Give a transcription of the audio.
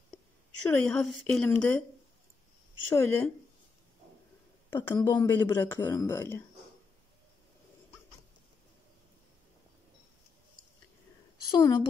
Şurayı hafif elimde şöyle bakın bombeli bırakıyorum böyle. Sonra bu